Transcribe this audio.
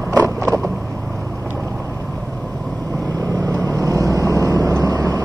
(no speech)